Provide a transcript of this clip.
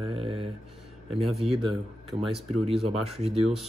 É minha vida, o que eu mais priorizo abaixo de Deus.